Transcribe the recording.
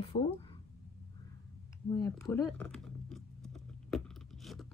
Where I put it.